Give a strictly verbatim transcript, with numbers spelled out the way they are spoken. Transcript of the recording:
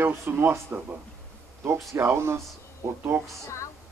Su nuostaba. Toks jaunas, o toks.